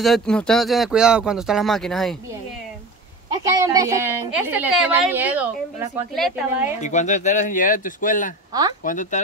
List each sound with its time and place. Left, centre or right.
0.0 s speech: centre
3.5 s a woman's voice: centre
6.8 s speech: left